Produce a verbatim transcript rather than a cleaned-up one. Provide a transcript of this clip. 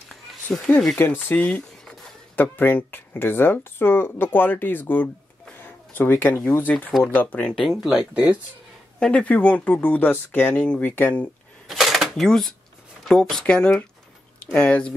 So here we can see the print result. So the quality is good, so we can use it for the printing like this. And if you want to do the scanning, we can use top scanner as we